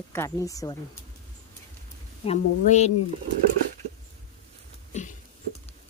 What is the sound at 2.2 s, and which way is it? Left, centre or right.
Speech, centre.